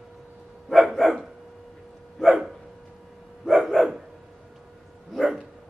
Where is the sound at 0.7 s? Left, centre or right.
Centre.